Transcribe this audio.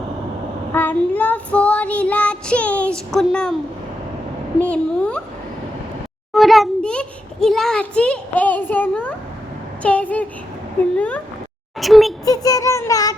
అందులో 4 ఇలాచి వేసుకున్నాం మేము. చూడండి, ఇలాచి వేసాను, చేసాను. మిక్సీ చేయడం.